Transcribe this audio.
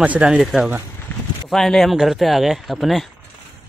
मच्छरदानी दिख रहा होगा। तो फाइनली हम घर पे आ गए अपने।